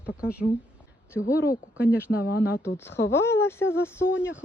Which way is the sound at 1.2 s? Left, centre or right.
Left.